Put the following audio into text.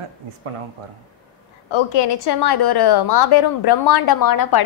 Miss பண்ணாமல் பாருங்கள். Okay, நிச்சயமா இது ஒரு மாபெரும் பிரம்மாண்டமான படை.